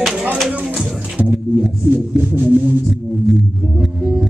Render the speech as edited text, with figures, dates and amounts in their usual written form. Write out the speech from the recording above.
Hallelujah. Hallelujah. I see a different anointing on you.